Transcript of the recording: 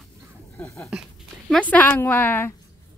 มาสร้างว่า